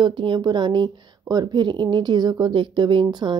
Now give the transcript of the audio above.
होती हैं पुरानी, और फिर इन्हीं चीज़ों को देखते हुए इंसान।